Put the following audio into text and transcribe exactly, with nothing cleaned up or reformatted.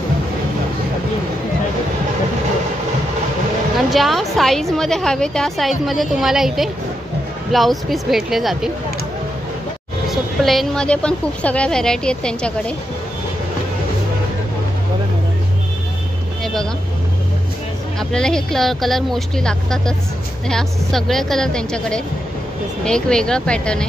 आणि ज्या साईजमध्ये हवे त्या साईजमध्ये तुम्हाला इथे ब्लाऊज पीस भेटले जातील. सो प्लेनमध्ये पण खूप सगळ्या व्हेरायटी आहेत त्यांच्याकडे. हे बघा, आपल्याला हे colour colour mostly लागतातच. ह्या सगळे कलर त्यांच्याकडे आहेत. हे एक वेगळं पॅटर्न आहे.